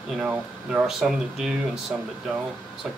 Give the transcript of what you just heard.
You know, there are some that do and some that don't. It's like